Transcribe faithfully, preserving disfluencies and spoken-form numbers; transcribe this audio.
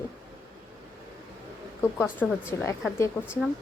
খুব কষ্ট হচ্ছিল, এক হাত দিয়ে করছিলাম।